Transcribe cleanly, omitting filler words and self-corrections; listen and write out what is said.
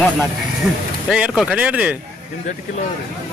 ಏ ಏರ್ಕೋ ಕಡೆ ಹಿಡ್ದಿ. ನಿಮ್ದು ಎಷ್ಟು ಕಿಲೋ?